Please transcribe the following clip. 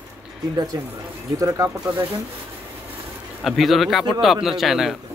তিনটা চেম্বার। ভিতরে কাপড়টা দেখেন, আর ভিতরের কাপড়টা আপনার চায়না।